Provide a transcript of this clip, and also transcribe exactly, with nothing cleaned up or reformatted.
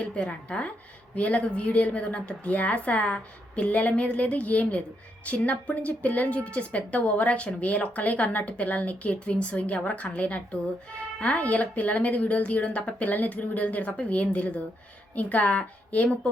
వెళ్ళిపోయారంట. వీళ్ళకి వీడియోల మీద ఉన్నంత ధ్యాస పిల్లల మీద లేదు, ఏం లేదు. చిన్నప్పటి నుంచి పిల్లల్ని చూపించేసి పెద్ద ఓవర్ యాక్షన్, వీళ్ళొక్కలే కన్నట్టు పిల్లల్ని, ట్విన్స్ ఇంకెవరు కనలేనట్టు. వీళ్ళకి పిల్లల మీద వీడియోలు తీయడం తప్ప, పిల్లల్ని ఎత్తుకుని వీడియోలు తీయడం తప్ప ఏం తెలియదు. ఇంకా ఏ ముప్పు.